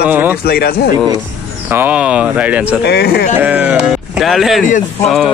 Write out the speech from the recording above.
Test लागिरहेछ। Right answer. Talent.